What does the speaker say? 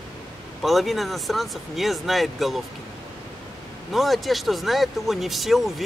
Половина иностранцев не знает Головкина. Ну а те, что знают его, не все уверены.